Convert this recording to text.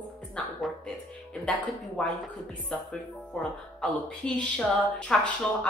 It's not worth it. And that could be why you could be suffering from alopecia, tractional